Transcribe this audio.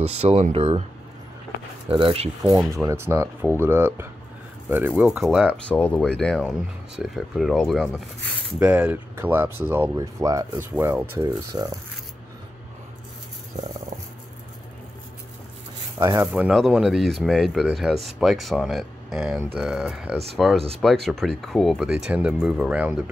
A cylinder that actually forms when it's not folded up, but it will collapse all the way down. So if I put it all the way on the bed, it collapses all the way flat as well too. So I have another one of these made, but it has spikes on it, and as far as the spikes are pretty cool, but they tend to move around a bit.